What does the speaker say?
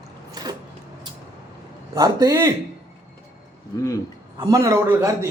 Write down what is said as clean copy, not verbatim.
கார்த்தி, அம்மன் கடை ஹோட்டல் கார்த்தி.